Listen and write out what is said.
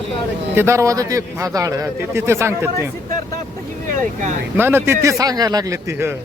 ते दरवाजा, ते हा झाड आहे, ते तिथे सांगतात ते. सिद्धार्थ, आता ही वेळ आहे का? नाही ना, ते सांगायला लागले ते.